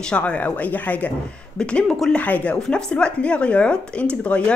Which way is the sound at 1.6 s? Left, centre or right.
Centre.